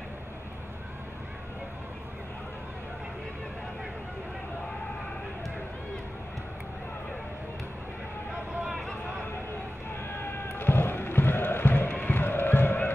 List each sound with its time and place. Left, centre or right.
10.0 s music: left